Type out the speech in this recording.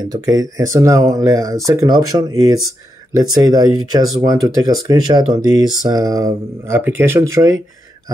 Okay, and so now the second option is, let's say that you just want to take a screenshot on this application tray.